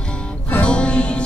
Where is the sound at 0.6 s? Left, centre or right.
Centre.